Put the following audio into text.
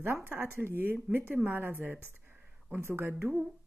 Gesamte Atelier mit dem Maler selbst. Und sogar du.